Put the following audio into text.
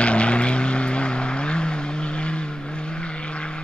(no speech)